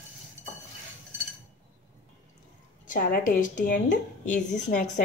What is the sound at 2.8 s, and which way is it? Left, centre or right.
A woman's voice, left.